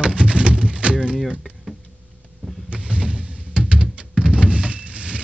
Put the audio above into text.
Here in New York.